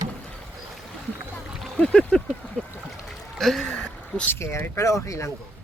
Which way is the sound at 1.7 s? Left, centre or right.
Centre.